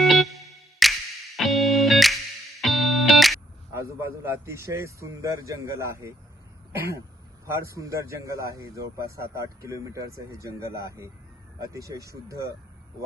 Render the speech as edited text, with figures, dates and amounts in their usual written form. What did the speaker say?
आजूबाजूला अतिशय सुंदर जंगल आहे, फार सुंदर जंगल आहे. जवळपास 7-8 किलोमीटरचं हे जंगल आहे. अतिशय शुद्ध.